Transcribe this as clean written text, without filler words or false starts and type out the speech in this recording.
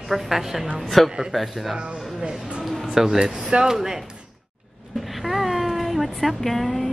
Professional. So professional. So lit. So lit. So lit. Hi! What's up, guys?